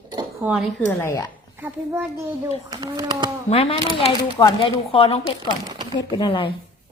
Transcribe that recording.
คอนี่คืออะไรอ่ะ Happy birthday ดูคอ ไม่ไม่ไม่ยายดูก่อนยายดูคอน้องเพชรก่อนเพชรเป็นอะไร